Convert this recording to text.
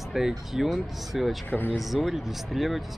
Stay tuned, ссылочка внизу, регистрируйтесь.